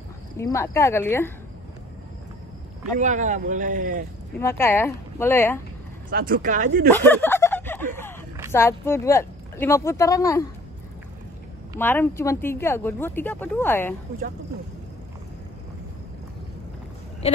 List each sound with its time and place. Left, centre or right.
0.4 s speech: centre
3.0 s speech: right
4.4 s speech: centre
6.0 s speech: right
6.9 s a sound: centre
8.5 s speech: centre
11.8 s speech: centre